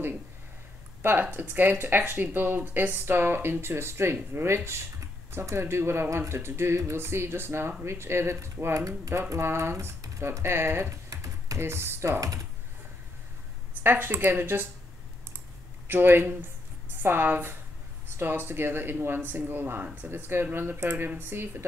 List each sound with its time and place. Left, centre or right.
1.0 s speech: right
13.8 s speech: right
15.9 s speech: right